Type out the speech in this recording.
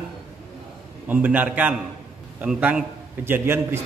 Membenarkan tentang kejadian peristiwa.